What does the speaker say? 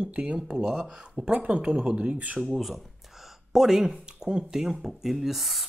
Tempo lá, o próprio Antônio Rodrigues chegou a usar. Porém, com o tempo, eles